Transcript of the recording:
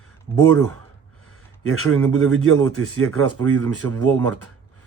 Борю. Якщо він не буде виділуватись, якраз проїдемося в Walmart.